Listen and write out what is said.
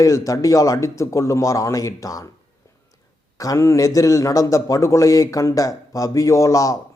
தடியால் அடித்துக் கொள்ளுமாறு ஆணையிட்டான். கண் எதிரில் நடந்த படுகொலையை கண்ட பபியோலா.